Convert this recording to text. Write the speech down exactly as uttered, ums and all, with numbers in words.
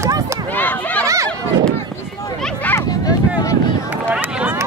All right, keep working.